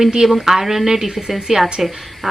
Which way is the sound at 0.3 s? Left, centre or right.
Centre.